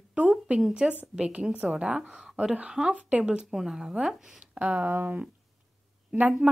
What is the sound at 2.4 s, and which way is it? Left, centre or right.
Speech, centre.